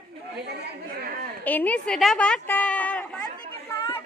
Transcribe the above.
Ini sudah batal.